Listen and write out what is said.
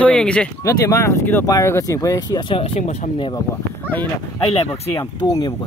ꯌꯦꯡꯒꯤꯁꯦ꯫ ꯅꯠꯇꯦ, ꯃꯥ ꯍꯧꯖꯤꯛꯀꯤꯗꯣ ꯄꯥꯏꯔꯒ ꯆꯤꯡꯉꯛꯄ ꯁꯤ ꯑꯁꯦꯡꯕ ꯁꯝꯅꯦꯕꯀꯣ꯫ ꯑꯩ ꯂꯥꯏꯕꯛꯁꯦ ꯌꯥꯝ ꯇꯣꯡꯉꯦꯕꯀꯣ꯫